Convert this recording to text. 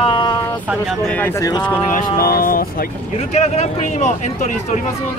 ます。よろしくお願いします。はい。ゆるキャラグランプリにもエントリーしておりますので。